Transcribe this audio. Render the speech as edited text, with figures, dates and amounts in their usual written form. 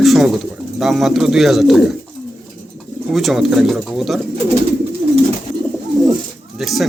সংগ্রহ করতে পারেন। দাম মাত্র 2000 টাকা। খুবই চমৎকার এক জোড়া কবুতর, দেখছেন।